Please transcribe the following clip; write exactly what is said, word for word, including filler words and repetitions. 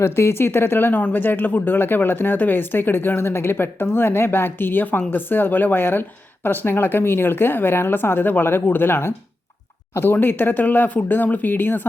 പ്രത്യേകിച്ച് ഇത്തരത്തിലുള്ള non veg ആയിട്ടുള്ള ഫുഡുകളൊക്കെ വെള്ളത്തിനകത്ത് വേസ്റ്റായി എടുക്കുകയാണെന്നുണ്ടെങ്കിൽ പെട്ടെന്ന് തന്നെ ബാക്ടീരിയ, ഫംഗസ്, അതുപോലെ വൈറൽ പ്രശ്നങ്ങളൊക്കെ മീനുകൾക്ക് വരാനുള്ള സാധ്യത വളരെ കൂടുതലാണ്. അതുകൊണ്ട് ഇത്തരത്തിലുള്ള ഫുഡ് നമ്മൾ ഫീഡ് ചെയ്യുന്ന.